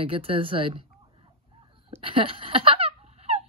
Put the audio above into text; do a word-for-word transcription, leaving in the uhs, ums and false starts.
Get to the side.